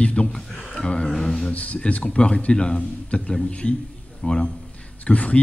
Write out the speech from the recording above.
Donc, est-ce qu'on peut arrêter peut-être la Wi-Fi? Voilà. Parce que Free.